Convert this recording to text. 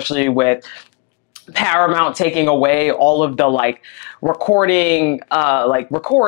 With Paramount taking away all of the like recording, like